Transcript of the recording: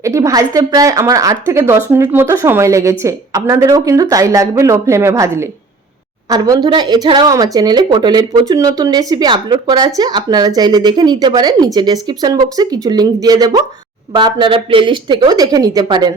এটি ভাজতে প্রায় আমার 8 থেকে 10 মিনিট মতো সময় লেগেছে। আপনাদেরও কিন্তু তাই লাগবে লো ফ্লেমে ভাজলে। আর বন্ধুরা, এছাড়াও আমার চ্যানেলে পটলের প্রচুর নতুন রেসিপি আপলোড করা আছে, আপনারা চাইলে দেখে নিতে পারেন। নিচে ডেসক্রিপশন বক্সে কিছু লিঙ্ক দিয়ে দেবো, বা আপনারা প্লেলিস্ট থেকেও দেখে নিতে পারেন।